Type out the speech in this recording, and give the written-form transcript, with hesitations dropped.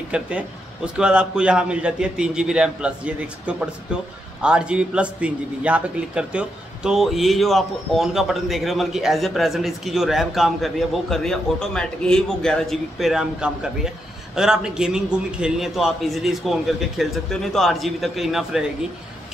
करते हैं। उसके बाद आपको यहाँ मिल जाती है 3 GB RAM plus, ये देख सकते हो, पढ़ सकते हो, 8 GB plus 3 GB। यहाँ पे क्लिक करते हो तो ये जो आप ऑन का बटन देख रहे हो, मतलब कि as a present इसकी जो रैम काम कर रही है वो कर रही है ऑटोमेटिक ही, वो 11 GB पे रैम काम कर रही है। अगर आपने गेमिंग गूमिंग खेलनी है तो आप इजीली इसको ऑन करके खेल सकते हो, नहीं तो 8 GB तक इनफ रहेगी।